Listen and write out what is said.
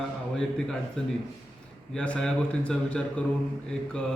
वैयक्तिक अडचणी या सगळ्या गोष्टींचा विचार करून एक.